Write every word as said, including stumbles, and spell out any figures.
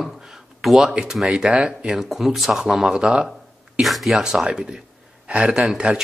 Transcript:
Dua etməkdə, yəni qunut saxlamaqda ixtiyar sahibidir. Hərdən tərk.